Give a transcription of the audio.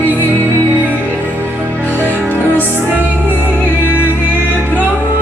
Прости,